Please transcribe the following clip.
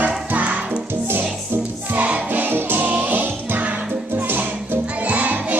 5, 6, 7, 8, 9, 10, 11.